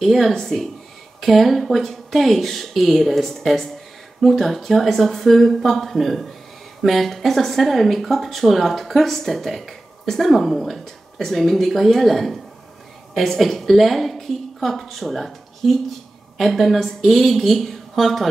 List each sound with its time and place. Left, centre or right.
0.0 s a woman's voice: centre